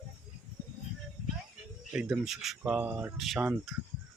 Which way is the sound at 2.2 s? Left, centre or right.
Centre.